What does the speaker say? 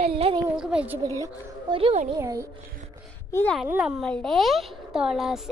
എല്ലാം നിങ്ങൾക്ക് പരിചയപ്പെടില്ല. 1 മണിയായി. ഇതാണ് നമ്മളുടെ തുളസി.